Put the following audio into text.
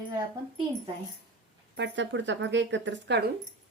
गळा पण 3चा आहे. पाठचा पुढचा भाग एकत्रच काढून.